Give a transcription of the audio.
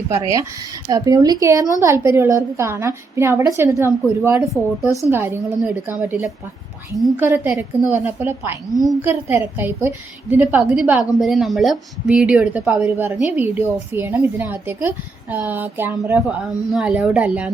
പറയാം. പിന്നെ ഉള്ളിൽ കയറണമെന്ന് താല്പര്യമുള്ളവർക്ക് കാണാം. പിന്നെ അവിടെ ചെന്നിട്ട് നമുക്ക് ഒരുപാട് ഫോട്ടോസും കാര്യങ്ങളൊന്നും എടുക്കാൻ പറ്റില്ല. ഭയങ്കര തിരക്കെന്ന് പറഞ്ഞ പോലെ ഭയങ്കര തിരക്കായിപ്പോയി. ഇതിന്റെ പകുതി ഭാഗം വരെ നമ്മൾ വീഡിയോ എടുത്തപ്പോൾ അവർ പറഞ്ഞ് വീഡിയോ ഓഫ് ചെയ്യണം, ഇതിനകത്തേക്ക് ക്യാമറ ഒന്നും അലൗഡ് അല്ല.